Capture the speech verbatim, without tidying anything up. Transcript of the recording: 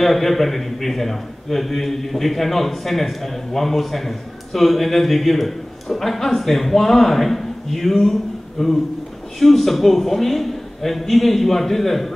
Death penalty prisoner. They, they, they cannot sentence uh, one more sentence. So and then they give it. So I asked them why you uh, should support for me, and even you are dead.